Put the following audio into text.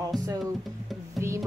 Also the